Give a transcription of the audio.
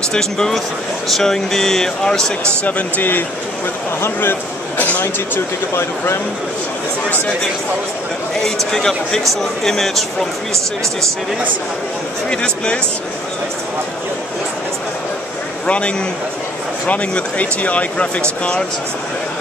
Station booth showing the R670 with 192 gigabyte of RAM, presenting the 8 gigapixel image from 360 cities, three displays, running with ATI graphics card.